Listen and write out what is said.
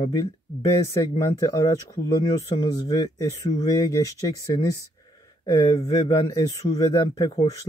B segmenti araç kullanıyorsanız ve SUV'ye geçecekseniz ve ben SUV'den pek hoşlanmıyorum.